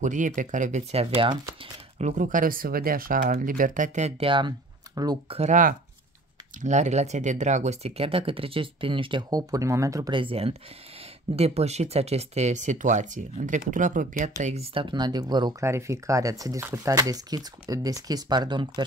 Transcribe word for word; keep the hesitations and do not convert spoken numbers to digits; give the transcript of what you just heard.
Bucurie pe care veți avea, lucru care o să vă dea așa libertatea de a lucra la relația de dragoste, chiar dacă treceți prin niște hopuri în momentul prezent, depășiți aceste situații. În trecutul apropiat a existat un adevăr, o clarificare, ați discutat deschis, deschis pardon, cu.